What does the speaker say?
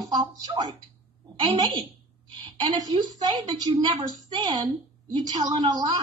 Fall short. Amen. And if you say that you never sin, you're telling a lie.